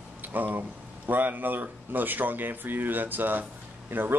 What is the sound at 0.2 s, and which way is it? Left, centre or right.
Speech, right.